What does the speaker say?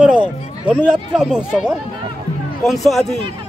ଧନୁଯାତ୍ରା ମହୋତ୍ସବ। କଂସ ଆଜି।